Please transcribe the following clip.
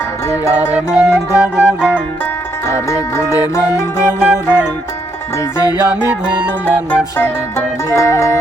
আরে আর মন্দ বলি, আরে ভুলে মন্দ বলি, নিজে আমি ভুল মানুষের দলে।